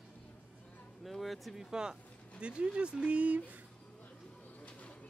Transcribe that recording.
Nowhere to be found. Did you just leave?